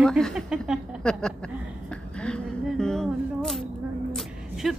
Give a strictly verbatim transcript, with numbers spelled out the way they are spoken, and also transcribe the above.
شو.